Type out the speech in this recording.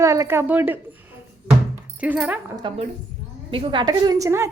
వాళ్ళ కబోర్డు చూసారా? వాళ్ళ కబోర్డు మీకు ఒక అటక చూపించిన.